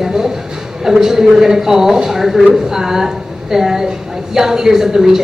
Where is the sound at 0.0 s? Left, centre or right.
Centre.